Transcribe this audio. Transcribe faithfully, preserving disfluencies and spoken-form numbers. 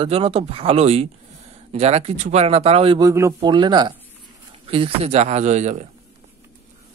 জন্য তো ভালোই, যারা কিছু পারে না তারা ওই বইগুলো পড়লে না ফিজিক্সে জাহাজ হয়ে যাবে।